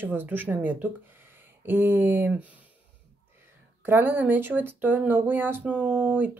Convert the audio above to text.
Въздушна ми е тук. И краля на мечовете, той е много ясно и